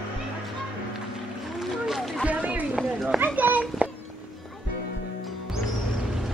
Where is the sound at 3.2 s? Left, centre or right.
Right.